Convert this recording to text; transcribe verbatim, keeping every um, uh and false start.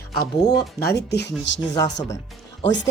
Або навіть технічні засоби. Ось.